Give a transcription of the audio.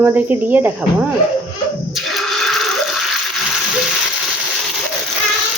তোমাদেরকে দিয়ে দেখাবো। হ্যাঁ।